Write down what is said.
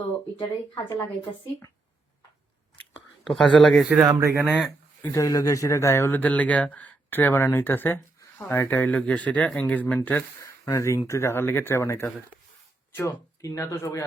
তো এটারে কাজে লাগাইতাছি। তো কাজে লাগিয়েছি আমরা এখানে। এটা হইল গিয়ে সেটা গায়ে হলুদের লেগে ট্রে বানানো হইতাছে, আর এটা হইল গিয়ে সেটা এঙ্গেজমেন্টের মানে রিং ট্রি রাখার লেগে ট্রে বানাইতাছে। চো কিনা তো সবাই।